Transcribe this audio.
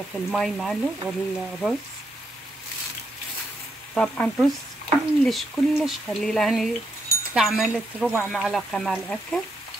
في الماي مال الرز. طبعا رز كلش كلش قليل، يعني استعملت ربع معلقة مال أكل.